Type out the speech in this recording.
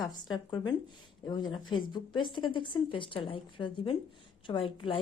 Subscribe করবেন এবং যারা ফেসবুক পেজ থেকে দেখছেন পেজটা লাইক ফলো দিবেন। সবাই একটু লাইক।